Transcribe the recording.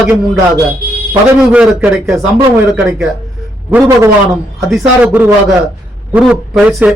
உண்டாக, பதவி உயர கிடைக்க, சம்பளம் உயர கிடைக்க குரு பகவானும் அதிசார குருவாக குரு